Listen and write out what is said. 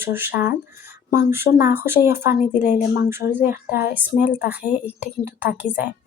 স্বাদ। মাংস না কষাইয়া পানি দিলাইলে মাংসর যে একটা স্মেল থাকে, এটা কিন্তু থাকি যায়।